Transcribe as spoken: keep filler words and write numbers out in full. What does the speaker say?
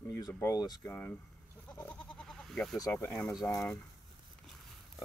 I'm gonna use a bolus gun. Uh, got this off of Amazon.